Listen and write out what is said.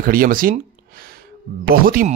खड़ी है मशीन, बहुत ही।